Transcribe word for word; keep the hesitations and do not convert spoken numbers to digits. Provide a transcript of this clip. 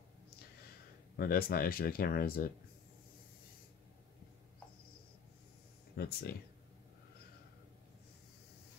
Well, that's not actually the camera, is it? Let's see.